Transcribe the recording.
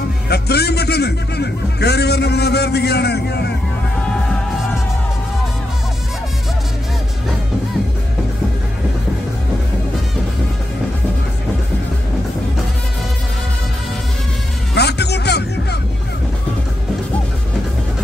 എത്രയും പെട്ടെന്ന് കയറി വരണമെന്ന് അഭ്യർത്ഥിക്കുകയാണ്. നാട്ടുകൂട്ടം.